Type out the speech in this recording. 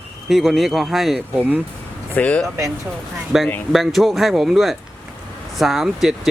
พี่คนนี้เขาให้ผม ซื้อ ก็แบ่งโชคให้ แบ่งโชคให้ผมด้วย 377